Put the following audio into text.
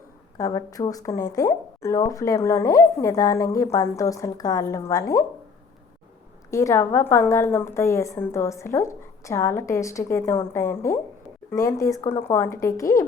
కాబట్టి చూసుకుని అయితే లో ఫ్లేమ్లోనే నిదానంగా ఈ బంద్ దోశలు కాలనివ్వాలి. ఈ రవ్వ బంగాళదుంపతో వేసిన దోశలు చాలా టేస్టీగా అయితే ఉంటాయండి. నేను తీసుకున్న క్వాంటిటీకి.